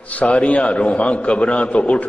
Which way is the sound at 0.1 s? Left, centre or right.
Left.